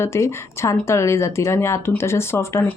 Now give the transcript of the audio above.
ते छान तळले जातील आणि आतून तसेच सॉफ्ट आणि.